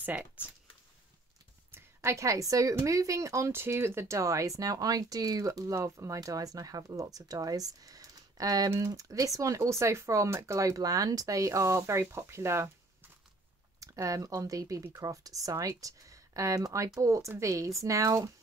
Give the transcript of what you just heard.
Set. Okay, so moving on to the dies. Now, I do love my dies and I have lots of dies. This one also from Globleland. They are very popular on the Beebeecraft site. I bought these. Now,